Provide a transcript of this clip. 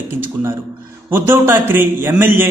దక్కించుకున్నారు. ఉద్ధవ్ ఠాక్రే ఎమ్మెల్యే.